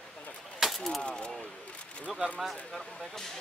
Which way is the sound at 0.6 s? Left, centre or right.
Centre.